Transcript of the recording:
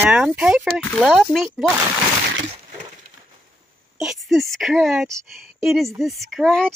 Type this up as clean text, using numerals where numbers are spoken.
Brown paper. Love me. What? It's the scratch. It is the scratch.